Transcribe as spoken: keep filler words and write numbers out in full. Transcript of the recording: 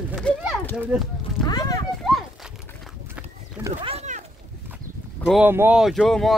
Ko mo jo mo.